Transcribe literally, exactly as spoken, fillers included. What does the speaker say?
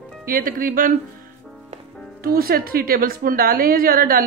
ये तकरीबन टू से three table spoon डालें, ज़्यादा डालें।